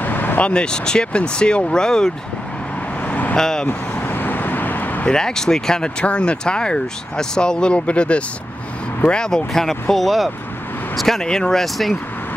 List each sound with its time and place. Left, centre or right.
0.0 s vehicle: left
0.4 s speech: centre
3.1 s vehicle: left
3.3 s speech: centre
3.6 s vehicle: left
5.1 s speech: centre